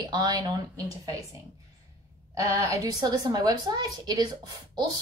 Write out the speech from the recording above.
Iron-on interfacing. I do sell this on my website. It is also